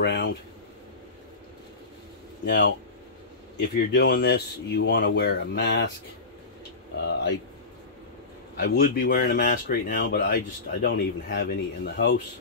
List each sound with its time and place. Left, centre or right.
0.0 s speech: left
2.4 s speech: left
3.7 s speech: left
7.0 s speech: left
8.5 s speech: left